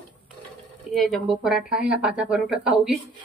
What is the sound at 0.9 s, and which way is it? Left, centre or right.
Speech, centre.